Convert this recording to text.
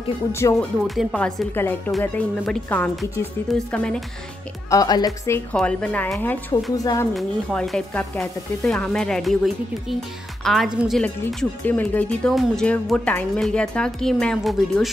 के कुछ जो 2-3 पार्सल कलेक्ट हो गया था, इनमें बड़ी काम की चीज़ थी, तो इसका मैंने अलग से एक हॉल बनाया है, छोटू सा mini hall type का आप कह सकते हैं। तो यहाँ मैं रेडी हो गई थी क्योंकि आज मुझे लकीली छुट्टी मिल गई थी, तो मुझे वो टाइम मिल गया था कि मैं वो वीडियो।